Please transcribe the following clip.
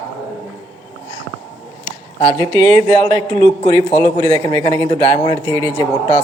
আর যদি এই দেয়ালটা একটু লুক করি, ফলো করি, দেখেন এখানে কিন্তু ডায়মন্ডের 3D যে বোর্ডটা।